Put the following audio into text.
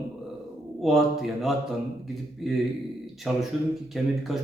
O attı yani attan gidip çalışıyordum ki kendime birkaç